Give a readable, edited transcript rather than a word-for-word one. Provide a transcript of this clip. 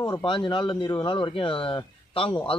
ஒரு 15 நாள்லேருந்து 20 நாள் வரைக்கும் தாங்கும். அது.